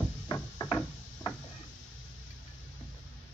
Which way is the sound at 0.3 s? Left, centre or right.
Centre.